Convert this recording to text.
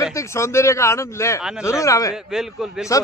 प्राकृतिक सौंदर्य का आनंद ले, जरूर आवे। बिल्कुल, बिल्कुल।